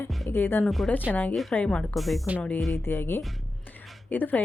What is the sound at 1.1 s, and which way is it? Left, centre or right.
Speech, left.